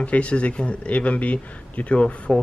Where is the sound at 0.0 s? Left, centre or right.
Left.